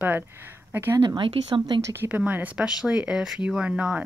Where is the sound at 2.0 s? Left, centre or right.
Right.